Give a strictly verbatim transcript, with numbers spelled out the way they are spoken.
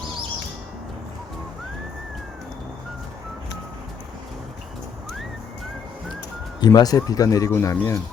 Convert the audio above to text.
이 맛에 비가 내리고 나면.